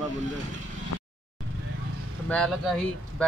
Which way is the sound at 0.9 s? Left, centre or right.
Left.